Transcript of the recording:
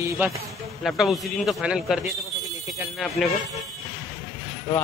बस लैपटॉप उसी दिन तो फाइनल कर दिया था, बस अभी लेके चलना है अपने को। तो।